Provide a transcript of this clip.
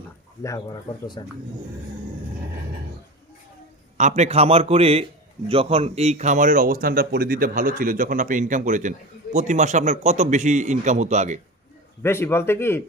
না, লেখাপড়া করতেছে না। আপনি খামার করে যখন এই খামারের অবস্থানটা পরিধিটা ভালো ছিল, যখন আপনি ইনকাম করেছেন, প্রতি মাসে আপনার কত বেশি ইনকাম হতো আগে? বেশি বলতে কি,